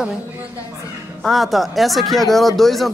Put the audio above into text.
Também. Ah, tá. Essa aqui é a gaiola 2.